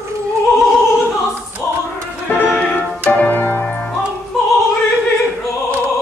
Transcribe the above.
Cruda sorte, amore.